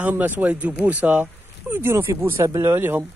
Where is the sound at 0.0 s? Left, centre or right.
Right.